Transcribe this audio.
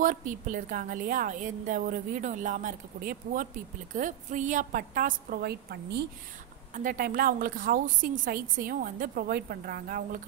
Poor people இருக்காங்க இல்லையா, எந்த ஒரு வீடும் இல்லாமல் இருக்கக்கூடிய புவர் பீப்புளுக்கு ஃப்ரீயாக பட்டாஸ் ப்ரொவைட் பண்ணி அந்த டைமில் அவங்களுக்கு ஹவுசிங் சைட்ஸையும் வந்து ப்ரொவைட் பண்ணுறாங்க. அவங்களுக்கு.